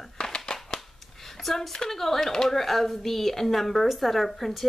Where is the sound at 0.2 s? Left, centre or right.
Centre.